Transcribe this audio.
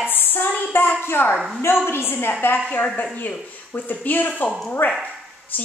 Sunny backyard. Nobody's in that backyard but you, with the beautiful brick. So